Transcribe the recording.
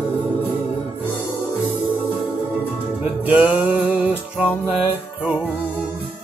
The dust from that coal.